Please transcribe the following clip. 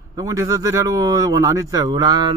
那问题是这条路往哪里走呢？